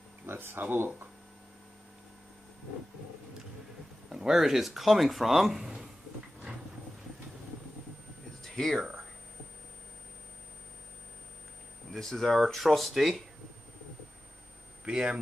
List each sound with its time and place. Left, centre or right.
0.3 s speech: right
4.1 s speech: centre
8.4 s a sound: centre
11.9 s speech: centre
14.9 s speech: centre